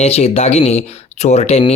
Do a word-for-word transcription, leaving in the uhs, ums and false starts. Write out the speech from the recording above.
दागिने चोरट्यांनी.